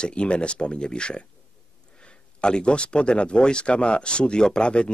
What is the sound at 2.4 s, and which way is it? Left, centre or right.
Speech, left.